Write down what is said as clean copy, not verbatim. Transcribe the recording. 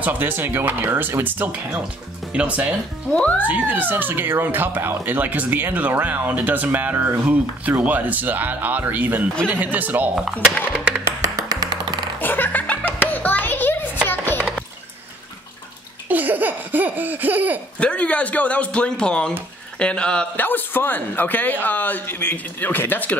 Off this and it go in yours, it would still count. You know what I'm saying? What? So you could essentially get your own cup out. Because at the end of the round, it doesn't matter who threw what. It's odd or even. We didn't hit this at all. Why did you just chuck it? There you guys go. That was Bling Pong. And that was fun, okay? Okay, that's going to